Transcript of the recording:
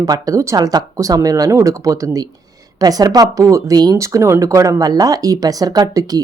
పట్టదు, చాలా తక్కువ సమయంలోనే ఉడికిపోతుంది. పెసరపప్పు వేయించుకుని వండుకోవడం వల్ల ఈ పెసరకట్టుకి